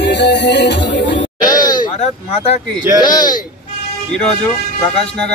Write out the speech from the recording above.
భారత్ మాతా key. ఈరోజు ప్రకాష్ నగర్.